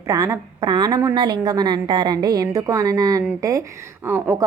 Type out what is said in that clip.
ప్రాణమున్న లింగం అని అంటారండి. ఎందుకు అని అంటే ఒక.